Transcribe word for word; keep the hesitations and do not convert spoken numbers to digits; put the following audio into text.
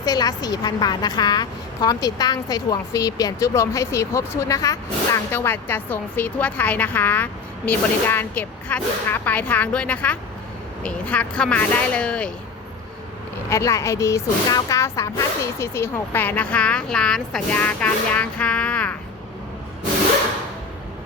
เส้นละ สี่พัน บาทนะคะ พร้อมติดตั้งใส่ถ่วงฟรีเปลี่ยนจุ๊บลมให้ฟรีครบชุดนะคะ ต่างจังหวัดจัดส่งฟรีทั่วไทยนะคะ มีบริการเก็บค่าสินค้าปลายทางด้วยนะคะ นี่ทักเข้ามาได้เลย add ไลน์ ไอ ดี ศูนย์ เก้า เก้า สาม ห้า สี่ สี่ สี่ หก แปด นะคะ ร้านสัญญาการยางค่ะ